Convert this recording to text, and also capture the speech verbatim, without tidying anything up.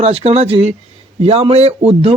राजकारणाची. यामुळे उद्धव.